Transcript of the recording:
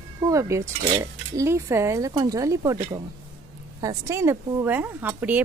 பூவை அப்படி வச்சுட்டு லீஃபை இதில் கொஞ்சம் அள்ளி போட்டுக்கோங்க. ஃபஸ்ட்டு இந்த பூவை அப்படியே.